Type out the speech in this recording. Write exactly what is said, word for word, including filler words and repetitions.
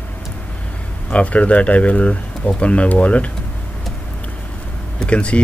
After that I will open my wallet. You can see.